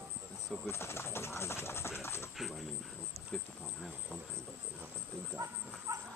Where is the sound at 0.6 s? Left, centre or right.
Left.